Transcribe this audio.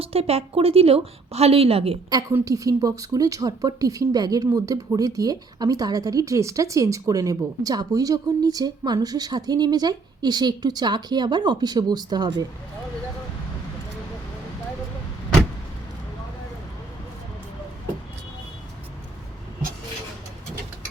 Pack করে দিলেও ভালোই লাগে। এখন টিফিন বক্সগুলো ঝটপট টিফিন ব্যাগের মধ্যে ভরে দিয়ে আমি তাড়াতাড়ি ড্রেসটা চেঞ্জ করে নেব। যাবই যখন নিচে, মানুষের সাথেই নেমে যাই, এসে একটু চা খেয়ে আবার অফিসে বসতে হবে।